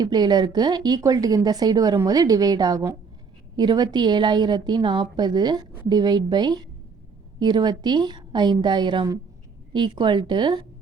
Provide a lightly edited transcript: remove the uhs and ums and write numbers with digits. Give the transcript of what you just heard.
மல்டிப்ளேயில் இருக்குது. Equal to இந்த side வரும்போது டிவைட் ஆகும். 27,040 divide by 25,000 equal to.